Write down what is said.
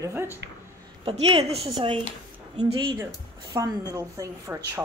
Of it. But yeah, this is indeed a fun little thing for a child.